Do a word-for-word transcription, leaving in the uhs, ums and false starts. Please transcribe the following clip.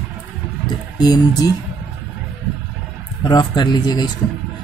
तो M G rough कर लीजिएगा इसको।